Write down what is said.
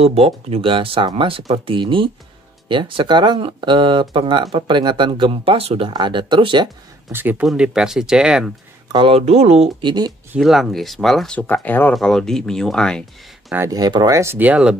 Box juga sama seperti ini ya. Sekarang peringatan gempa sudah ada terus ya, meskipun di versi CN. Kalau dulu ini hilang guys, malah suka error kalau di MIUI. Nah, di HyperOS dia